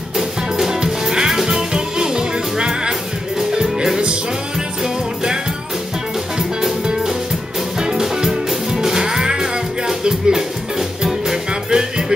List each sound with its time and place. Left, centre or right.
0.7 s music: right
1.3 s music: centre
1.7 s music: right
4.8 s music: right
6.9 s music: centre